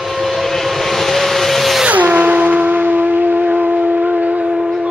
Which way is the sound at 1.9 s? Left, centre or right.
Right.